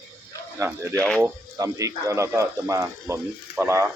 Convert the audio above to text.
เดี๋ยวตำพริกแล้วเราก็จะมาหลนปลาร้า